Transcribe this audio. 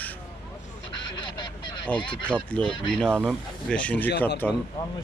6 katlı binanın 5. kattan.